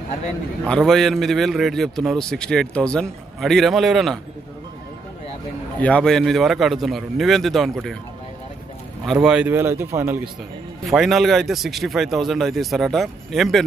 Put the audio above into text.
68,000 rate చెప్తున్నారు, 68,000. అడిగిరేమో ఎవరైనా? 58 వరకు అడుగుతున్నారు. నువ్వెంత ఇద్దాం అనుకుంటే? 65,000 అయితే ఫైనల్గా ఇస్తారు. ఫైనల్గా అయితే 65,000 అయితే ఇస్తారట. ఏం పేరు?